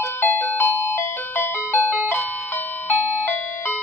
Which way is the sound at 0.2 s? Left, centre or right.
Left.